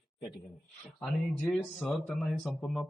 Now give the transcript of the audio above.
त्या ठिकाणी. आणि जे सर त्यांना हे संपूर्ण.